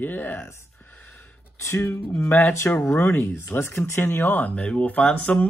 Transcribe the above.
Yes. Two Matcheroonies. Let's continue on. Maybe we'll find some